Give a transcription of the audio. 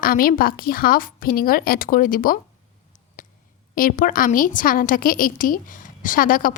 আমি বাকি half vinegar add করে দিব। এরপর আমি ছানাটাকে একটি সাদা কাপড়।